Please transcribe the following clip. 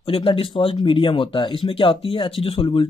और जो अपना डिस्पर्स्ड मीडियम होता है इसमें क्या होती है, अच्छी जो सोल्युबिलिटी।